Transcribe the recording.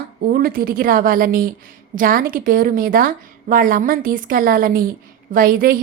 ఊళ్ళు తిరిగి రావాలని, జానకి పేరు మీద వాళ్ళమ్మని తీసుకెళ్లాలని వైదేహి.